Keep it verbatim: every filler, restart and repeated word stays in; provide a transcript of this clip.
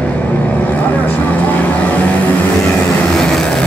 Out there, Sean.